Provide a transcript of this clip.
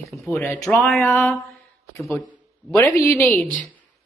You can put a dryer, you can put whatever you need.